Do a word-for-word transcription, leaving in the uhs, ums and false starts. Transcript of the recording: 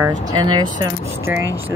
And there's some strange